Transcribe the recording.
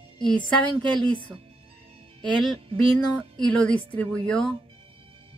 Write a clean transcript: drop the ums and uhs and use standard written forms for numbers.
¿Y saben qué él hizo? Él vino y lo distribuyó.